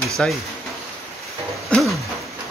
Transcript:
Isay.